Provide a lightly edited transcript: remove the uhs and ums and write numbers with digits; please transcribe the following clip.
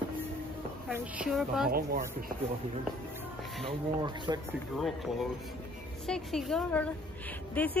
Are you sure The about Hallmark is still here. No more sexy girl clothes. Sexy girl? This